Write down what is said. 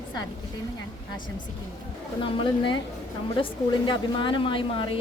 സാധിക്കട്ടെ എന്ന് ഞാൻ ആശംസിക്കുന്നു. അപ്പോൾ നമ്മളിന്ന് നമ്മുടെ സ്കൂളിന്റെ അഭിമാനമായി മാറിയ.